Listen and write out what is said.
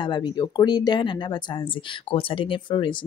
Ababiri okuli Diana Nabatanzi kw'otadde ne Florence.